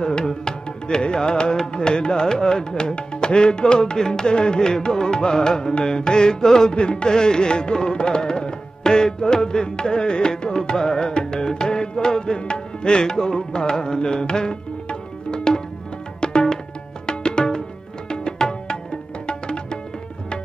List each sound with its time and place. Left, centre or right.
0.0 s music: centre